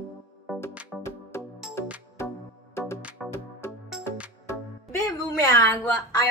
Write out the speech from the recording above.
Bebo minha água, aí